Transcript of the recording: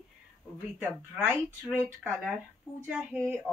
With a bright red color, पूजा है।